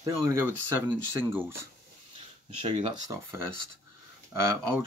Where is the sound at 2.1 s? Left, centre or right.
Right.